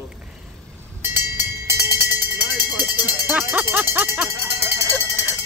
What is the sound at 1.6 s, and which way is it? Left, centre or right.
Music, right.